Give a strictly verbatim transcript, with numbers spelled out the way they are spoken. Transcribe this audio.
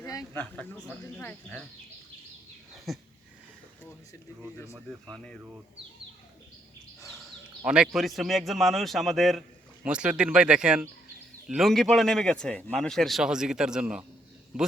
না, থাক, হ্যাঁ, রোদের মধ্যে ফানে রোদ। অনেক পরিশ্রমী একজন মানুষ আমাদের মুসলিউদ্দিন ভাই। দেখেন লুঙ্গি পড়ে নেমে গেছে মানুষের সহযোগিতার জন্য।